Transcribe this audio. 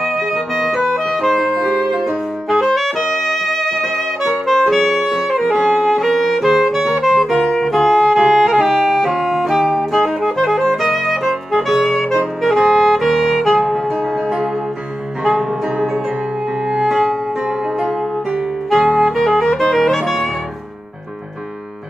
(no speech)